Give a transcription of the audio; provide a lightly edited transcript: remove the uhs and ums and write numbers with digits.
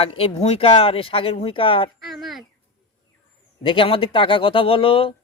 এই ভুঁইকার, এই শাকের ভুঁইকার? আমার। দেখি আমার দিক তাকা কথা বলো।